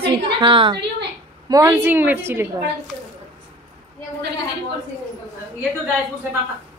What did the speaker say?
हाँ, मोहन सिंह मिर्ची लिख रहा है। ये तो ड्राई फ्रूट है पापा।